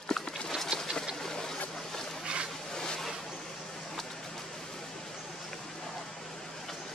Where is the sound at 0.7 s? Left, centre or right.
Right.